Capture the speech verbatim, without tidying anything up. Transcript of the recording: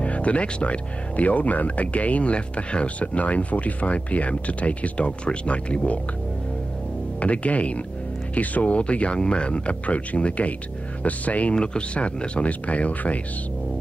The next night, the old man again left the house at nine forty-five p m to take his dog for its nightly walk. And again, he saw the young man approaching the gate, the same look of sadness on his pale face.